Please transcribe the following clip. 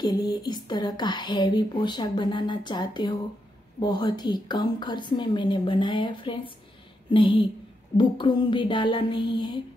के लिए इस तरह का हैवी पोशाक बनाना चाहते हो, बहुत ही कम खर्च में मैंने बनाया है फ्रेंड्स। नहीं बुकरम भी डाला नहीं है।